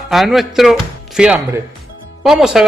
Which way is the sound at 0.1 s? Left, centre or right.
Centre.